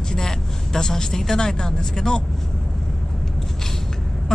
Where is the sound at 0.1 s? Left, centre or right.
Centre.